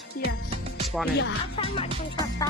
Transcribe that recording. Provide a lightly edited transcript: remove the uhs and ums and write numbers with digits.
Yes. Spawn in. Yeah. I found my contract.